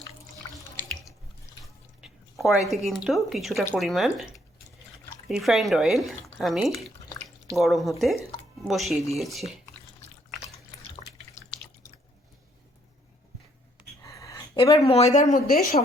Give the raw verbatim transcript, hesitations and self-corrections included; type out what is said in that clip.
কড়াইতে কিন্তু কিছুটা পরিমাণ রিফাইন্ড অয়েল আমি গরম হতে বসিয়ে দিয়েছি। এবার ময়দার মধ্যে।